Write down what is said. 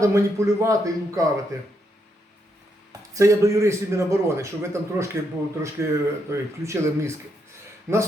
Маніпулювати і лукавити. Це я до юристів Міноборони, щоб ви там трошки включили мізки.